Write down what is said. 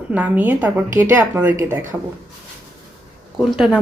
নামিয়ে তারপর কেটে আপনাদেরকে দেখাবো। কোনটা।